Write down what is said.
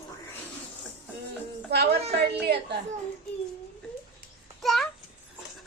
Power चढली आता.